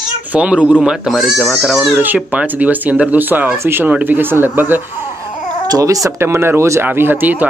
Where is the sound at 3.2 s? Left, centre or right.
Right.